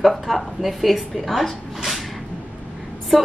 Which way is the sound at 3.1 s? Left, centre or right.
Centre.